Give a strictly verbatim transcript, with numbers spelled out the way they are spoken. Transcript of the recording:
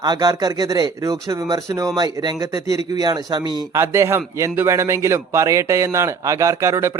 അഗാർക്കർക്കെതിരെ രൂക്ഷ വിമർശനവുമായി രംഗത്തെത്തിയിരിക്കുകയാണ് ഷമി. അദ്ദേഹം എന്തു വേണമെങ്കിലും പറയട്ടെ എന്നാണ് അഗാർക്കറുടെ.